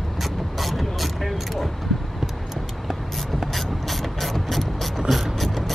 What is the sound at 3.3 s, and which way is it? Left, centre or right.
Ratchet, centre.